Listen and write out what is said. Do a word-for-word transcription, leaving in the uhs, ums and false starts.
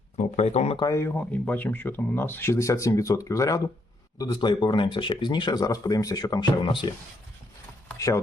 Кнопка, яка вмикає його, і бачимо, що там у нас шістдесят сім відсотків заряду. До дисплею повернемося ще пізніше. Зараз подивимося, що там ще у нас є. Ще.